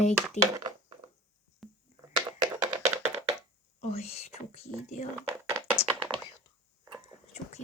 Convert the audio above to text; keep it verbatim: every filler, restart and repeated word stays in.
Gideyim. Ay, çok iyiydi ya. Çok iyi.